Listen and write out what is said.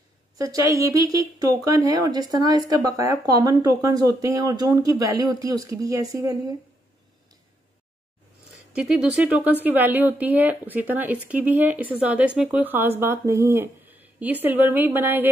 सच्चाई ये भी कि एक टोकन है और जिस तरह इसका बकाया कॉमन टोकन्स होते हैं और जो उनकी वैल्यू होती है उसकी भी ऐसी वैल्यू है। जितनी दूसरे टोकन्स की वैल्यू होती है उसी तरह इसकी भी है। इससे ज्यादा इसमें कोई खास बात नहीं है। ये सिल्वर में ही बनाए गए।